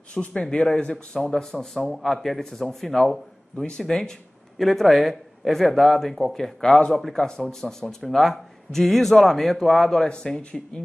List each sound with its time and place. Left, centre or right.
0.1 s speech: left
1.6 s speech: centre
3.5 s speech: centre
7.2 s a man's voice: centre